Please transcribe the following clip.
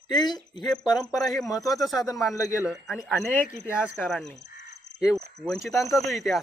ते हे परंपरा हे महत्त्वाचं साधन मानलं गेलं आणि अनेक इतिहासकारांनी हे वंचितांचा जो इतिहास.